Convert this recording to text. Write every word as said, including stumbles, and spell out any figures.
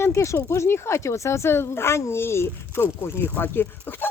Що в кожній хаті? Оце, оце Та ні, що в кожній хаті. Хто